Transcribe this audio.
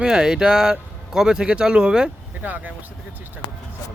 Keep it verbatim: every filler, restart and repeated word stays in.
এটা কবে থেকে চালু হবে? এটা আগামী মাসে থেকে চেষ্টা করতেছি।